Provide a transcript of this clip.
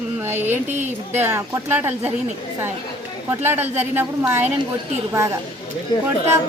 ఏంటి కొట్లాటలు జరిగినాయి. కొట్లాటలు జరిగినప్పుడు మా ఆయనని కొట్టిరు బాగా. కొడితే.